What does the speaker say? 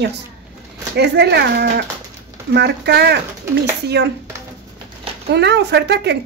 Es de la marca Misión. Una oferta que